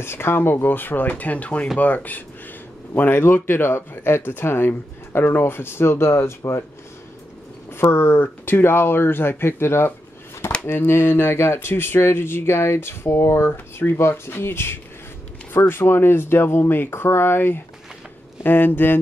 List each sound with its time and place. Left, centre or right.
0.0 s speech: left
7.7 s speech: left
13.5 s speech: left